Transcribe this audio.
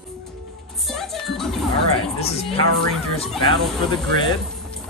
All right, this is Power Rangers Battle for the Grid.